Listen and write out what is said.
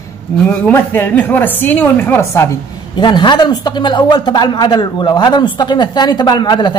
يمثل المحور السيني والمحور الصادي. إذا هذا المستقيم الأول تبع المعادلة الأولى، وهذا المستقيم الثاني تبع المعادلة الثانية.